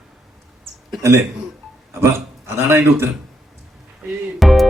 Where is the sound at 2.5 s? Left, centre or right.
Right.